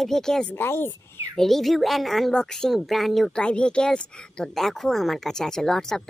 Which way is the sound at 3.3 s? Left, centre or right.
Centre.